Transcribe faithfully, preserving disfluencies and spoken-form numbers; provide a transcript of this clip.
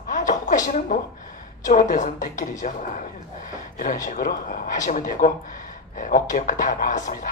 아, 후카시는 뭐 좁은 데서는 대길이죠. 아, 이런 식으로 하시면 되고, 예, 어깨 다 나왔습니다.